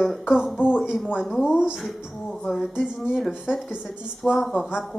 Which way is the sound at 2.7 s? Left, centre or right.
Centre.